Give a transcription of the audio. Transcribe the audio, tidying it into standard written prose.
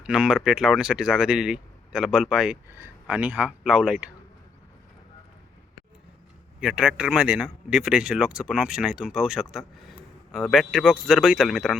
Number plate लावण्यासाठी जागा दिलेली, त्याला बल्ब आहे आणि हा प्लाव लाईट. या ट्रॅक्टरमध्ये ना डिफरेन्शियल लॉकचं पण ऑप्शन आहे, तुम्ही पाहू शकता. बॅटरी बॉक्स जर बघितला ना मित्रांनो.